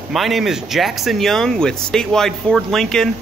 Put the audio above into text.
My name is Jackson Young with Statewide Ford Lincoln.